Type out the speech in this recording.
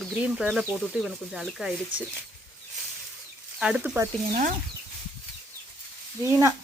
Green கலரில் போட்டுவிட்டு இவனுக்கு கொஞ்சம் அழுக்காயிடுச்சு. அடுத்து பார்த்தீங்கன்னா வீணா.